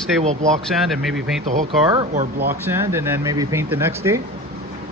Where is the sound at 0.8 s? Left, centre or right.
Centre.